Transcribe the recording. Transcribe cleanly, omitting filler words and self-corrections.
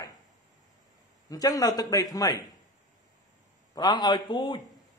អញ្ចឹងនៅទឹកដីថ្មីព្រះអង្គឲ្យពូជ។